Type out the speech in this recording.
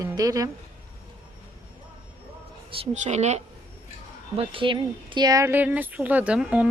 Derim. Şimdi şöyle bakayım. Diğerlerini suladım.